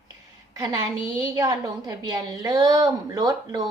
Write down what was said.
ขณะนี้ยอดลงทะเบียนเริ่มลดล